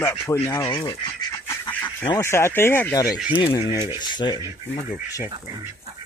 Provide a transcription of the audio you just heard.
About putting y'all up. And I want to say, I think I got a hen in there that's sitting. I'm gonna go check on.